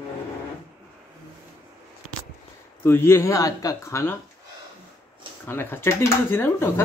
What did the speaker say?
तो ये है आज का खाना। खाना खा, चटनी भी तो थी ना बेटा।